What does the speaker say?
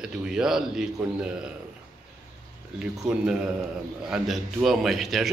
الأدوية اللي يكون عنده الدواء وما يحتاج.